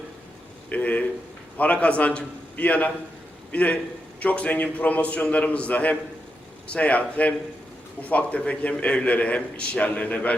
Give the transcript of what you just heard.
Para kazancı bir yana, bir de çok zengin promosyonlarımızla hem seyahat hem ufak tefek hem evlere hem iş yerlerine belki.